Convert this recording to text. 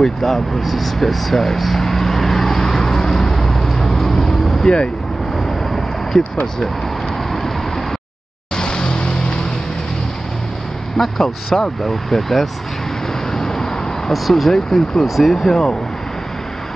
Cuidados especiais. E aí? O que fazer? Na calçada, o pedestre está sujeito inclusive ao